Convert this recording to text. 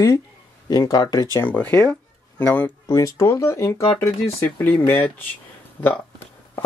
Ink cartridge chamber here. Now to install the ink cartridges, simply match the